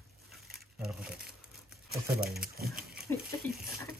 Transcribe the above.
なるほど。押せばいいんですかね。めっちゃ引っかかる。